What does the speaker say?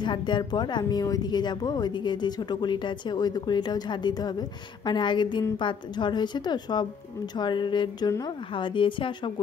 ঝাড় দেওয়ার পর আমি ওইদিকে যাব, ওইদিকে যে ছোটো গলিটা আছে ওই গলিটাও ঝাড় দিতে হবে। মানে আগের দিন ঝড় হয়েছে তো সব ঝড়ের জন্য হাওয়া দিয়েছে আর সব।